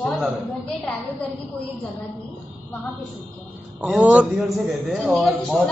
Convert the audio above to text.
शिमला में। घंटे ट्रैवल करके कोई एक जगह थी, वहाँ पे शूट किया। और चंडीगढ़ से गए थे और बहुत।